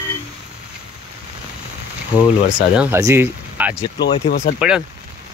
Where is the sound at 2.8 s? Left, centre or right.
Centre.